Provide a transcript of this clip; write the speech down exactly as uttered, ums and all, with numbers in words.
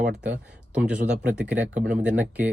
वाटतं? तुमच्यासुद्धा प्रतिक्रिया कमेंटमध्ये नक्की.